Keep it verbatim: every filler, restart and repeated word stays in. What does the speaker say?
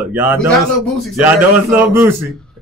We got Y'all know it's, Lil Boosie. So y'all know it's Lil Boosie.